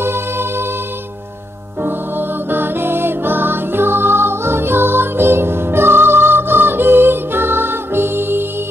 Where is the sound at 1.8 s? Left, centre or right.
Right.